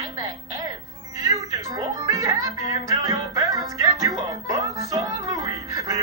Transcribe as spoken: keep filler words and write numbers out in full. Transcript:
I'm an elf. You just won't be happy until your parents get you a Buzzsaw Louie, the